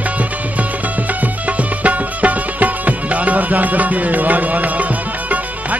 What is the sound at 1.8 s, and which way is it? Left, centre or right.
Music, right.